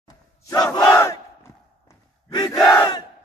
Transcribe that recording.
Şafak biter.